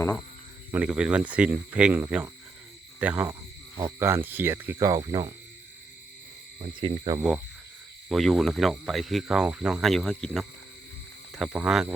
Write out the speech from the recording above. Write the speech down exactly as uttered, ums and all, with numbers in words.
เนาะมันนี่ก็เป็นวันศิลเพ่งเนาะพี่น้อง แต่เฮาออกการเขียดคือเก่าพี่น้อง วันศิลก็บ่ บ่อยู่เนาะพี่น้องไปคือเก่าพี่น้องหาอยู่หากินเนาะ ถ้าบ่หาก็